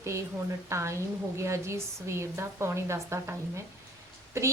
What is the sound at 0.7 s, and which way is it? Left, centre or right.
A woman's voice, right.